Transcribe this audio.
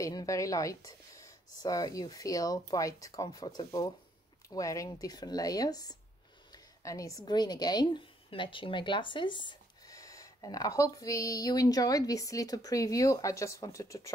Thin, very light, so you feel quite comfortable wearing different layers. And it's green again, matching my glasses. And I hope you enjoyed this little preview. I just wanted to try.